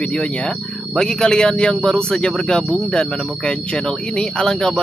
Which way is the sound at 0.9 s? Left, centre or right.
Centre.